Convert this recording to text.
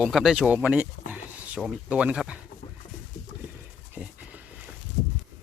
มครับได้โฉมวันนี้ โฉมอีกตัวนึงครับ โอเค